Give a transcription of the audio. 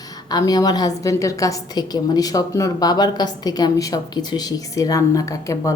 আমি আমার হাজব্যান্ডের কাছ থেকে, মানে স্বপ্নর বাবার কাছ থেকে আমি সব কিছু শিখছি, রান্না কাকে বলে।